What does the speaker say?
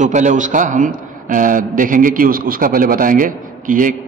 तो पहले उसका हम देखेंगे कि उसका पहले बताएंगे कि ये।